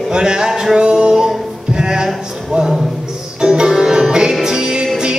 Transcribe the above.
But I drove past once. Way to your